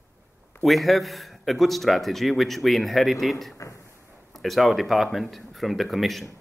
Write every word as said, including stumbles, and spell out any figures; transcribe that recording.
We have a good strategy which we inherited as our department from the Commission.